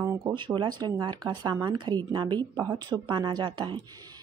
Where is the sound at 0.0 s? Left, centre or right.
Centre.